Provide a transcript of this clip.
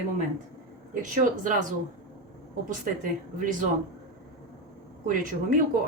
Момент. Якщо зразу опустити в лізон курячу гомілку.